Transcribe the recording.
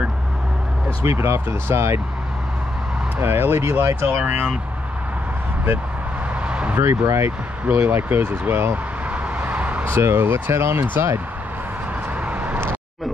And sweep it off to the side. LED lights all around that very bright. Really like those as well. So let's head on inside.